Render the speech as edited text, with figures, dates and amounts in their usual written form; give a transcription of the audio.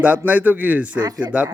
দাঁত নাই তো কি হয়েছে? দাঁত।